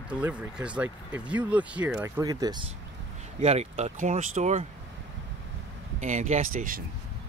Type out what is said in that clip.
Delivery, because like if you look here, like look at this, you got a corner store and gas station.